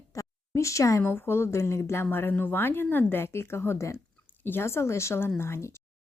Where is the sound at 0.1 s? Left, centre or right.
Left.